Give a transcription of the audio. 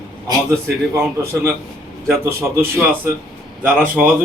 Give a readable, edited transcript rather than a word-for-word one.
আমাদের সিটি ফাউন্ডেশনের যত সদস্য আছে, যারা সহযোগিতা।